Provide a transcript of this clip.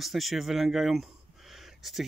Się wylęgają z tych.